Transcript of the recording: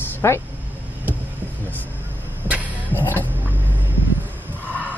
Right? Yes.